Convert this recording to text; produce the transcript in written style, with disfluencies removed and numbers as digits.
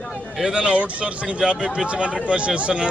ఏదైనా out sourcing job ఇప్పించమని request చేస్తున్నాను.